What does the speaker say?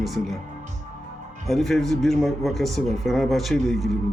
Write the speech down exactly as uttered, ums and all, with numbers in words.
Mesela. Ali Fevzi bir vakası var. Fenerbahçe ile ilgili.